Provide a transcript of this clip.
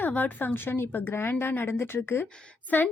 Award function இப்போ கிராண்டாக நடந்துட்டுருக்கு. சன்.